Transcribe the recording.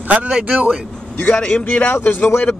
How do they do it? You got to empty it out? There's no way to.